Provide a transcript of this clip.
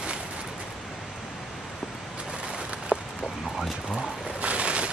こんな感じか。